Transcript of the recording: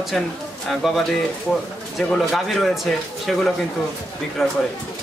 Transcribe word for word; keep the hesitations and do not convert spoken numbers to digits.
হচ্ছেন গবাদি যেগুলো গাভী রয়েছে সেগুলো কিন্তু বিক্রয় করে।